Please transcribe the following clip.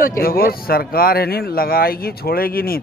देखो सरकार है नहीं लगाएगी छोड़ेगी नहीं।